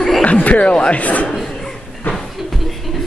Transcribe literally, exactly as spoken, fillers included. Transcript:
I'm paralyzed.